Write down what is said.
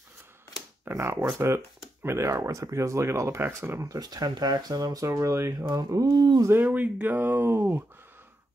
They're not worth it. I mean, they are worth it because look at all the packs in them. There's 10 packs in them, so really, ooh, there we go.